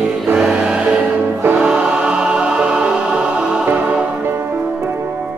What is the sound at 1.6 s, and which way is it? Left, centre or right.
Music, centre.